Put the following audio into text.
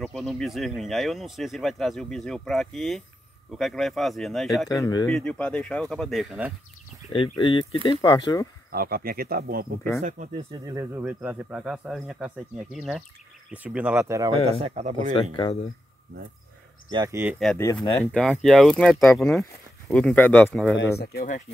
Trocou num bezerrinho. Aí eu não sei se ele vai trazer o bezerro pra aqui, o que é que vai fazer, né? Já que ele pediu pra deixar, o cabo deixa, né? E aqui tem pasto, viu? Ah, o capim aqui tá bom, porque se acontecer de ele resolver trazer pra cá, só vinha a cacetinha aqui, né? E subir na lateral, vai tá secada a boleirinha. Tá secada. Né? E aqui é dele, né? Então aqui é a última etapa, né? O último pedaço, na verdade. Esse aqui é o restinho.